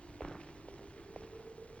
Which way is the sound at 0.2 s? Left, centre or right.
Left.